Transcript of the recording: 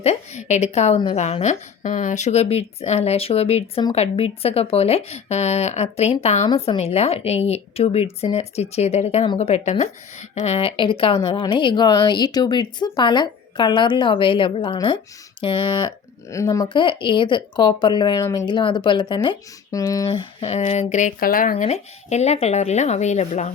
എടുക്കാവുന്നതാണ്. Sugar beads അല്ല, sugar ബീഡ്സും cut ബീഡ്സൊക്കെ പോലെ അത്രയും താമസമില്ല. ഈ 2 ബീഡ്സിന് സ്റ്റിച്ച് ചെയ്തെടുക്കാൻ നമുക്ക് പെട്ടെന്ന് എടുക്കാവുന്നതാണ്. ഈ 2 ബീഡ്സ് പല കളറിലും അവൈലബിളാണ്. നമുക്ക് ഏത് കോപ്പറിൽ വേണമെങ്കിലും അതുപോലെ തന്നെ ഗ്രേ കളർ, അങ്ങനെ എല്ലാ കളറിലും അവൈലബിളാണ്.